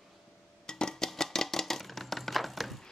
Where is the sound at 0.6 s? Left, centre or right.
Centre.